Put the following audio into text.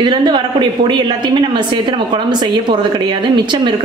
இதுலேருந்து வரக்கூடிய பொடி எல்லாத்தையுமே நம்ம சேர்த்து நம்ம குழம்பு செய்ய போகிறது கிடையாது. மிச்சம் இருக்கிற